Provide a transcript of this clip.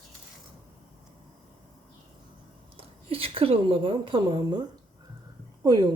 Hiç kırılmadan tamamı oyuldu.